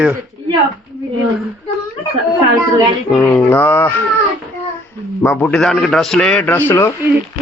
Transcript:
మా బుడ్డిదానికి డ్రెస్సులే డ్రెస్సులు.